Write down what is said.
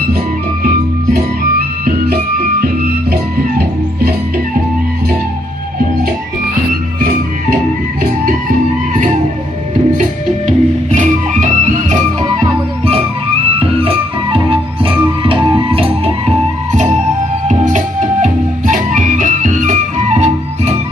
(no speech)